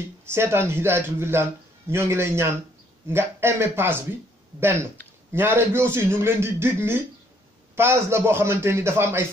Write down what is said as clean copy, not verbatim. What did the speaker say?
Seetaan Hidayatul Wildan, ñoo ngi lay ñaan nga aimé page bi benn. Ñaareel bi aussi, ñu ngi leen di dig ni page la boo xamante ni dafa am ay.